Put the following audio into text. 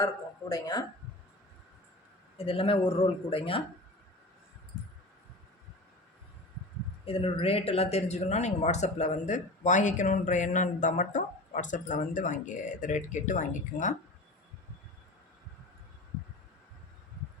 இருக்கும் கூடைங்க. இது எல்லாமே ஒரு ரோல் கூடைங்க. இதனோட ரேட்டெல்லாம் தெரிஞ்சுக்கணுன்னா நீங்கள் வாட்ஸ்அப்பில் வந்து வாங்கிக்கணுன்ற எண்ணம் இருந்தால் மட்டும் வாட்ஸ்அப்பில் வந்து வாங்கி இது ரேட் கேட்டு வாங்கிக்கோங்க.